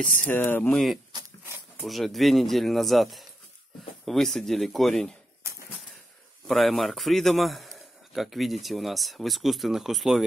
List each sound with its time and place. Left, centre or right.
0.0 s speech: left
1.8 s a man's voice: centre
6.4 s a man's voice: centre